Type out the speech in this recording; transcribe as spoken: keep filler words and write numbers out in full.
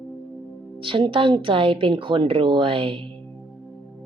ฉันตั้งใจเป็นคนรวย